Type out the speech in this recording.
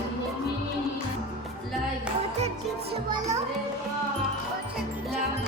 কোথায় দিচ্ছে বলো? কোথায় দিচ্ছে?